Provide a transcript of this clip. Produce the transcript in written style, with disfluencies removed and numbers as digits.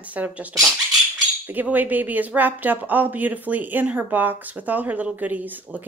Instead of just a box. The giveaway baby is wrapped up all beautifully in her box with all her little goodies looking.